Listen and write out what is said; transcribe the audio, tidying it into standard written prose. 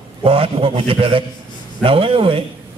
Kwa watu kwa kujipeleka. Na wewe.